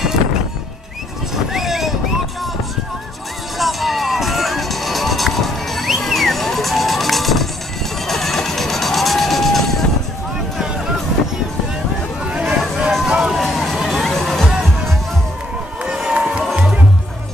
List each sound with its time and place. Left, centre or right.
1.3 s vehicle: centre
3.5 s music: centre
12.2 s vehicle: centre
13.1 s music: centre
15.8 s a sound: centre
16.5 s music: centre